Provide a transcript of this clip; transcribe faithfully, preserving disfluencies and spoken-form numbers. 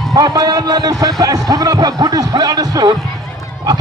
Mayan Learning Center is giving up a good display on this field.